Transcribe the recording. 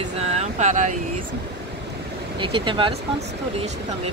É um paraíso. E aqui tem vários pontos turísticos também.